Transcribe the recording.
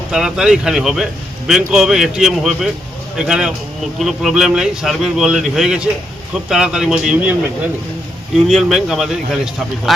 তাড়াতাড়ি এখানে হবে, ব্যাংকও হবে, এটিএম হবে, এখানে কোনো প্রবলেম নেই। সার্ভে অলরেডি হয়ে গেছে। খুব তাড়াতাড়ি মধ্যে union bank, union bank আমাদের এখানে স্থাপিত হবে।